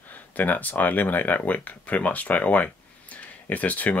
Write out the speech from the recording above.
then I eliminate that wick pretty much straight away. If there's too